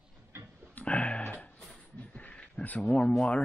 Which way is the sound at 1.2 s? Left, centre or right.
Left.